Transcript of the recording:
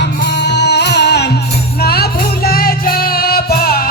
मान ना भूलाए जाबा।